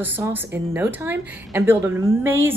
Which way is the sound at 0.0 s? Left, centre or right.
Centre.